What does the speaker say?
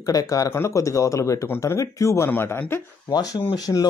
ఇక్కడే కారకుండా కొద్దిగా అవతల పెట్టుకుంటానికి ట్యూబ్ అనమాట. అంటే వాషింగ్ మిషన్లో.